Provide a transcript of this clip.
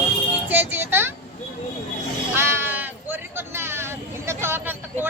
ఇచ్చే జీతం ఆ గొర్రెకున్న ఇంత తోకంత కూడా.